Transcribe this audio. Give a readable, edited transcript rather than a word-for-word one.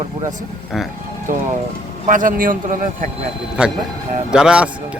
ভরপুর আছে। হ্যাঁ। তো বাজার নিয়ন্ত্রণে থাকবে আর কি। থাকবে। হ্যাঁ, যারা।